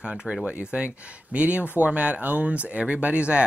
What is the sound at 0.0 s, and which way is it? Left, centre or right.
Speech, right.